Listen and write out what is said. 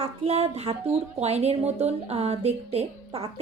পাতলা ধাতুর কয়েনের মতন দেখতে, তাতে।